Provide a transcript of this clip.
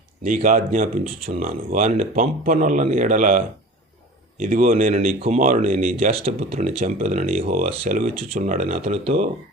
నీకు ఆజ్ఞాపించుచున్నాను. వానిని పంపనొల్లని ఎడల ఇదిగో నేను నీ కుమారుని నీ జ్యేష్ఠపుత్రుని చంపెదనని యెహోవా సెలవిచ్చుచున్నాడని అతనితో.